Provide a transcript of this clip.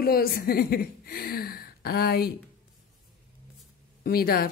Ay, mirar.